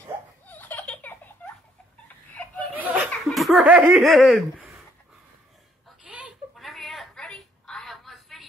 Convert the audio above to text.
Brayden! Okay, whenever you're ready, I have one video.